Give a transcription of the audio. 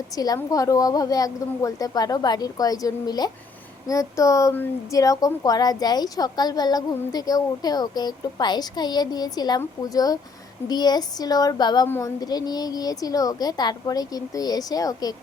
করছিলাম ঘরোয়াভাবে একদম বলতে পারো, বাড়ির কয়জন মিলে। তো যেরকম করা যায়। সকালবেলা ঘুম থেকে উঠে ওকে একটু পায়েস খাইয়ে দিয়েছিলাম, পুজো দিয়ে এসেছিলো ওর বাবা, মন্দিরে নিয়ে গিয়েছিল ওকে, তারপরে কিন্তু এসে ওকে।